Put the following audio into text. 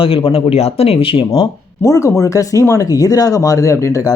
பண்ணக்கூடிய அத்தனை விஷயமும் முழுக்க முழுக்க சீமானுக்கு எதிராக மாறுது அப்படின்ற.